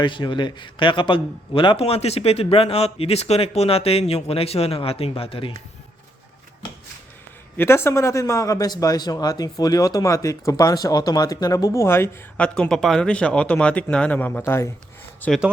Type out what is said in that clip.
Nyo uli. Kaya kapag wala pong anticipated brownout, i-disconnect po natin yung connection ng ating battery. I-test naman natin, mga ka-Best Buys, yung ating fully automatic, kung paano siya automatic na nabubuhay at kung paano rin siya automatic na namamatay. So ito.